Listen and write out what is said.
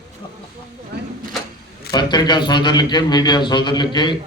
పత్రికా సోదరులకి, మీడియా సోదరులకి.